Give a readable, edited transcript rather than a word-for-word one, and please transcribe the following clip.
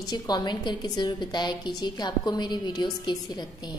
नीचे कमेंट करके ज़रूर बताया कीजिए कि आपको मेरे वीडियोस कैसे लगते हैं।